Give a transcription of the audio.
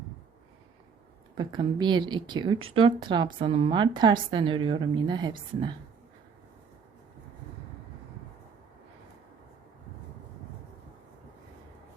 Bakın 1, 2, 3, 4 trabzanım var. Tersten örüyorum yine hepsine.